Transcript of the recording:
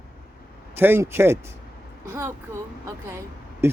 10 cat. Oh, cool. Okay.